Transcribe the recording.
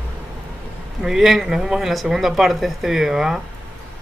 Muy bien, nos vemos en la segunda parte de este video, ¿ah?